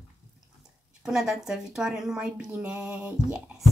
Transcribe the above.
Și până data viitoare, numai bine! Yes!